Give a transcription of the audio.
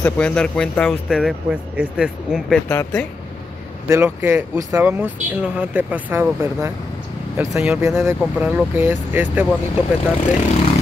Se pueden dar cuenta ustedes, pues este es un petate de los que usábamos en los antepasados, ¿verdad? El señor viene de comprar lo que es este bonito petate.